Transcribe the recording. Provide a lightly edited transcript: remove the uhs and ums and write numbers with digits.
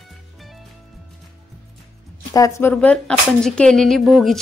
त्याचबरोबर आपण जी केलेली भोगीची.